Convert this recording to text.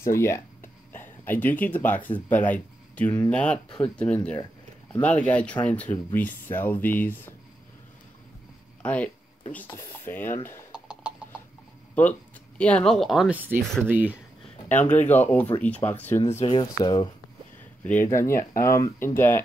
So yeah, I do keep the boxes, but I do not put them in there. I'm not a guy trying to resell these. I'm just a fan. But yeah, in all honesty, and I'm gonna go over each box too in this video, so video done yet. In that.